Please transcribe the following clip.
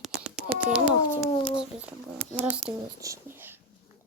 Давайте я ногті собі зробила. Наростила, точніше.